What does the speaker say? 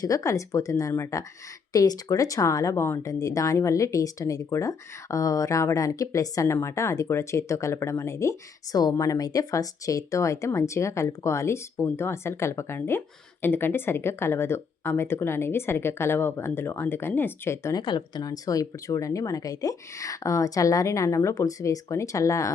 కలిసిపోతుంది అనమాట. టేస్ట్ కూడా చాలా బాగుంటుంది. దానివల్లే టేస్ట్ అనేది కూడా రావడానికి ప్లస్ అన్నమాట. అది కూడా చేత్తో కలపడం అనేది. సో మనమైతే ఫస్ట్ చేత్తో అయితే మంచిగా కలుపుకోవాలి. స్పూన్తో అసలు కలపకండి, ఎందుకంటే సరిగ్గా కలవదు. ఆ మెతుకులు అనేవి సరిగ్గా కలవవు అందులో. అందుకని నేను చేత్తోనే కలుపుతున్నాను. సో ఇప్పుడు చూడండి, మనకైతే చల్లారిన అన్నంలో పులుసు వేసుకొని.